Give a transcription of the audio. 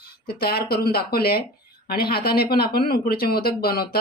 ते तयार करून दाखवले आहे आणि हाताने पण आपण उकडीचे मोदक बनवतात.